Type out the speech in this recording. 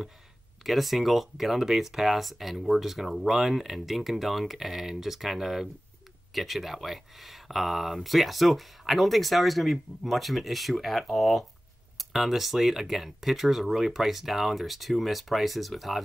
Get a single, get on the base pass, and we're just going to run and dink and dunk and just kind of get you that way. So I don't think salary is going to be much of an issue at all on this slate. Again, pitchers are really priced down. There's two misprices with